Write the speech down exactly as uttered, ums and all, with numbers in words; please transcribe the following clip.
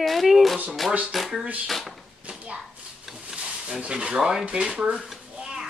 Daddy? Oh, some more stickers? Yeah. And some drawing paper? Yeah.